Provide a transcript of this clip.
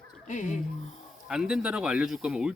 예. 안 된다라고 알려줄 거면 올.